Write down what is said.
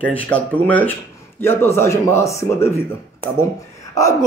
Que é indicado pelo médico, e a dosagem máxima devida, tá bom? Agora,